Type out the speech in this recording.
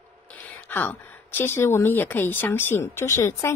好，其实我们也可以相信，就是在。